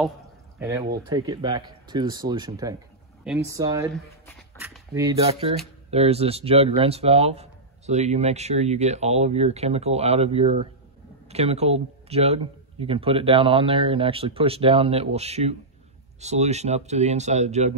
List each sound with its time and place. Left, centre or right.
0.6 s speech: centre